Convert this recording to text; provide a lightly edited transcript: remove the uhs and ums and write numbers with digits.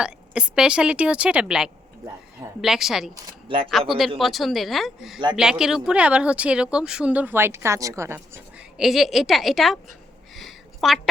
Speciality হচ্ছে এটা black. Black, হ্যাঁ। ব্ল্যাক শাড়ি। ব্ল্যাক। আপুদের পছন্দের, হ্যাঁ। ব্ল্যাকের উপরে আবার হচ্ছে এরকম সুন্দর হোয়াইট কাজ করা। এই যে এটা পাটটা।